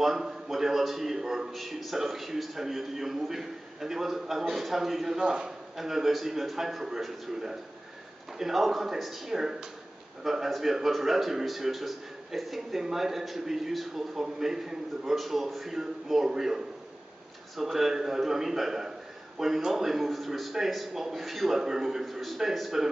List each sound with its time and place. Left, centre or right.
0.0 s a man's voice: centre
5.2 s a man's voice: right
5.8 s a man's voice: centre